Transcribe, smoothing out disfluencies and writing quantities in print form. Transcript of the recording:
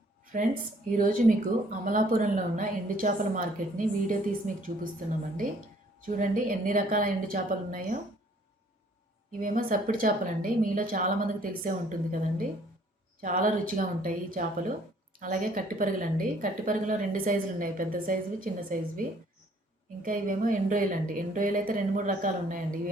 Friends, ఈరోజు మీకు అమలాపురంలో ఉన్న ఎండు చేపల మార్కెట్ని వీడియో తీసి మీకు చూపిస్తున్నామండి. చూడండి ఎన్ని రకాల ఎండు చేపలు ఉన్నాయో. ఇవేమో సప్పిడి చేపలండి. మీలో చాలామందికి తెలిసే ఉంటుంది కదండి. చాలా రుచిగా ఉంటాయి ఈ చేపలు. అలాగే కట్టిపరుగులు అండి. కట్టిపరుగులో రెండు సైజులు ఉన్నాయి, పెద్ద సైజువి, చిన్న సైజువి. ఇంకా ఇవేమో ఎండ్రోయిలు అండి. ఎండ్రోయిలు అయితే 2-3 రకాలు ఉన్నాయండి.